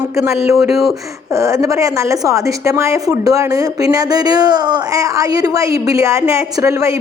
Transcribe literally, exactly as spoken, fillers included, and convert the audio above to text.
നമുക്ക് നല്ലൊരു എന്താ പറയുക, നല്ല സ്വാദിഷ്ടമായ ഫുഡുമാണ്. പിന്നെ അതൊരു ആ ഒരു വൈബിൽ, ആ നാച്ചുറൽ വൈബ്.